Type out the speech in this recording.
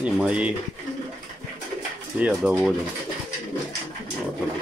Они мои. Я доволен. Вот она.